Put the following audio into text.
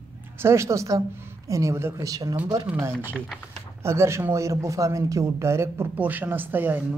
صحیح شد دوستا؟ اینی بوده question number 9 شی. اگر شما ایر بفهمین که او direct proportion است یا.